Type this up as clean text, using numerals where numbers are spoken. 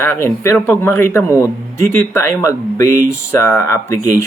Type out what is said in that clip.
Akin. Pero pag makita mo, dito tayo mag-base sa application.